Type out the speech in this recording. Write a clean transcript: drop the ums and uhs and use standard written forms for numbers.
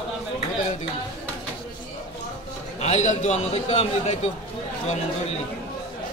আঁই দোয়ান ন থাইকতাম, এই তো দোয়ান বন্ধ গরি।